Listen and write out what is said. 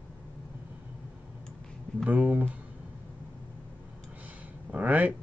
Boom. All right.